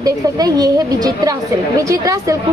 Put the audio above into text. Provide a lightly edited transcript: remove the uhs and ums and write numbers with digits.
देख सकते हैं ये है विचित्रा सिल्क। विचित्रा सिल्क।